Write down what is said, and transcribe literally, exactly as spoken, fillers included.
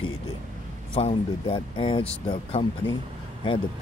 Found that as the company had.